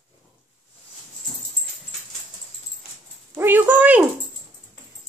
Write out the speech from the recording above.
Where are you going?